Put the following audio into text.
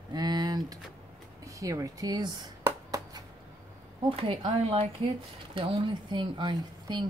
And here it is. Okay, I like it. The only thing I think